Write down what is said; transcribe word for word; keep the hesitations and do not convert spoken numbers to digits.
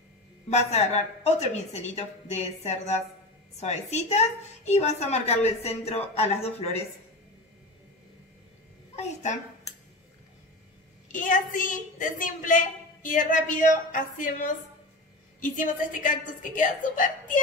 Vas a agarrar otro pincelito de cerdas suavecitas y vas a marcarle el centro a las dos flores. Ahí está. Y así de simple y de rápido hacemos, hicimos este cactus que queda súper tierno.